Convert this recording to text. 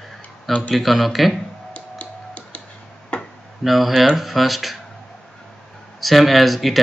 Now click on OK. Now here first, same as